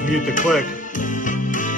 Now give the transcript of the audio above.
Mute the click.